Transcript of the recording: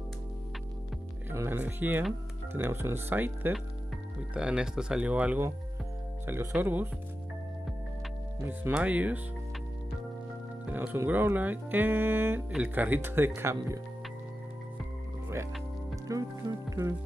Una energía. Tenemos un Scyther. Ahorita en esto salió algo. Salió Sorbus. Mismagius. Tenemos un Growlithe. En el carrito de cambio.